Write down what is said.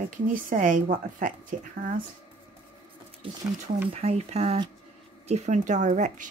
Can you see what effect it has? Just some torn paper, different directions.